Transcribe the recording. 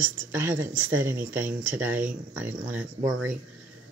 I haven't said anything today. I didn't want to worry.